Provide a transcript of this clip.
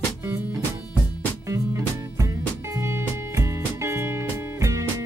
(no speech)